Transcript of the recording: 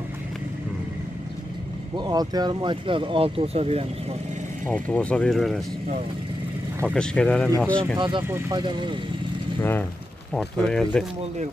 Bu 6,5 aytiladi, 6 bo'lsa beramiz. 6 bo'lsa berib berasiz. Pakishkalar ham yaxshi ekan. Toza qo'y foydali. Ha, ortiq eldi. Bo'ldi.